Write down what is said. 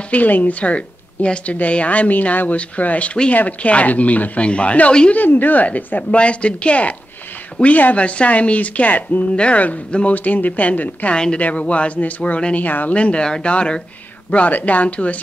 Feelings hurt yesterday. I mean, I was crushed. We have a cat. I didn't mean a thing by it. No, you didn't do it. It's that blasted cat. We have a Siamese cat, and they're the most independent kind that ever was in this world anyhow. Linda, our daughter, brought it down to us.